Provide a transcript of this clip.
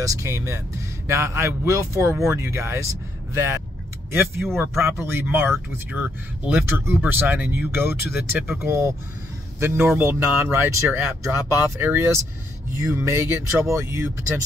Just came in. Now, I will forewarn you guys that if you are properly marked with your Lyft or Uber sign and you go to the normal non-rideshare app drop-off areas, you may get in trouble. You potentially